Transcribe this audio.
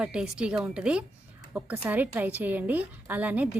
టేస్టీగా ఉంటుంది. ఒక్కసారి ట్రై చేయండి. అలానే.